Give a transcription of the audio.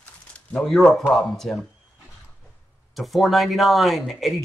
No, you're a problem, Tim. To 499, Eddie